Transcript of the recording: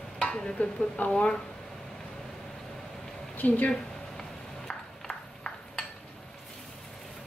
Then we could put our ginger.